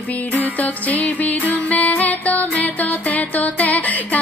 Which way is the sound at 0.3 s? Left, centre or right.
Left.